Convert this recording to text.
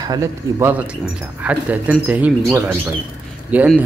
إباضة الأنثى حتى تنتهي من وضع البيض، لأنها.